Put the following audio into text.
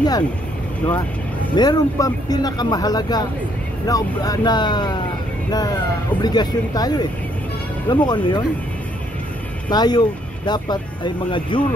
Yan, no, ha? Meron pang pinakamahalaga na obligasyon tayo eh. Alam mo kung ano yun? Tayo dapat ay mga juror.